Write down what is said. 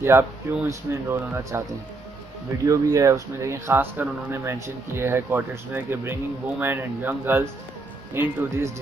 कि आप क्यों इसमें इनरोल होना चाहते हैं। वीडियो भी है उसमें, देखें, ख़ासकर उन्होंने मेंशन किया है क्वार्टर्स में कि bringing women and young girls into this।